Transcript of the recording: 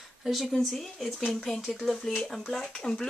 As you can see, it's been painted lovely and black and blue.